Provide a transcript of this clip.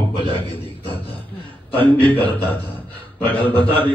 बजा के देखता था, तंग भी करता था, प्रगल्भता भी।